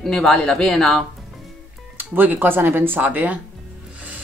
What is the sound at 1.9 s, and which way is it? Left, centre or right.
Speech, right.